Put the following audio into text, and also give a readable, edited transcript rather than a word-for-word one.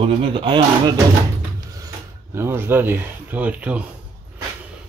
A ja ne dalje. Ne može dalje, to je to.